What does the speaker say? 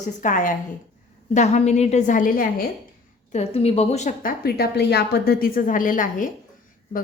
काय आहे. 10 मिनिट झालेले आहेत, तर तुम्ही बघू शकता पीठ आपलं या पद्धतीचं झालेलं आहे.